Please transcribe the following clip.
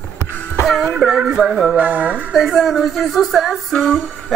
Em breve vai rolar 10 anos de sucesso.